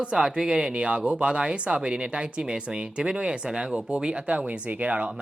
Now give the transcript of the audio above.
စာတွေ့ခဲ့တဲ့နေရာကိုဘာသာရေးစာပေတွေနဲ့တိုက်ကြည့်မယ်ဆိုရင်ဒေးဗစ်တို့ရဲ့ဇာတ်လမ်းကိုပိုပြီးအသက်ဝင်စေခဲ့တာတော့အမှ